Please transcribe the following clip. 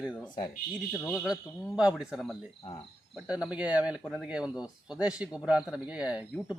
ಈ ರೀತಿ ರೋಗಗಳು ತುಂಬಾ ಬಿಡಿ ಸರ್ ನಮ್ಮಲ್ಲಿ. ಬಟ್ ನಮಗೆ ಆಮೇಲೆ ಕೊನೆಗೆ ಒಂದು ಸ್ವದೇಶಿ ಗೊಬ್ಬರ ಅಂತ ನಮಗೆ ಯೂಟ್ಯೂಬ್.